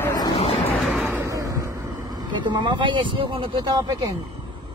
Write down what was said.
Que tu mamá falleció cuando tú estabas pequeño.